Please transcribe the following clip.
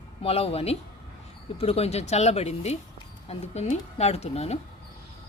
మొలవని. ఇప్పుడు కొంచెం చల్లబడింది, అందుకని నాటుతున్నాను.